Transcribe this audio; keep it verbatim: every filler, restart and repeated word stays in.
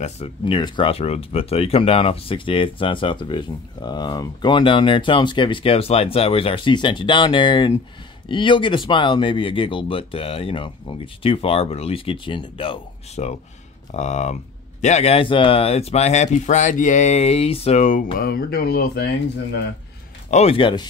That's the nearest crossroads. But uh, you come down off of sixty-eighth, it's on South Division. Um, going down there, tell them Skevy Skev Sliding Sideways R C sent you down there, and you'll get a smile, maybe a giggle, but, uh, you know, won't get you too far, but at least get you in the dough. So, um, yeah, guys, uh, it's my happy Friday. So uh, we're doing little things, and uh, always got to